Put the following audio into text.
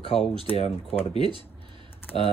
Coals down quite a bit.